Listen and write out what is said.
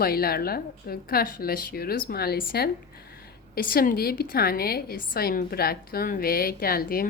Olaylarla karşılaşıyoruz maalesef. Şimdi bir tane sayımı bıraktım ve geldim.